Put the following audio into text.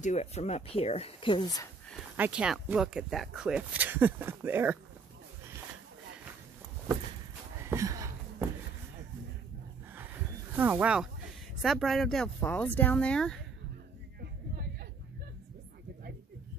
Do it from up here because I can't look at that cliff there. Oh wow, is that Bridalveil Falls down there?